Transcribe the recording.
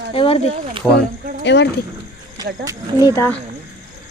ఎవరిది? ఫోన్. ఎవరిది? నీదా?